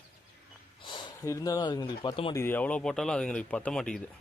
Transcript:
இருந்தாலும் அதுங்களுக்கு பத்த மாட்டேங்குது. எவ்வளோ போட்டாலும் அதுங்களுக்கு பத்த மாட்டேங்குது.